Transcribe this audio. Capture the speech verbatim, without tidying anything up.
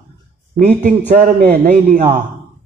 Meeting chairman nei ni a.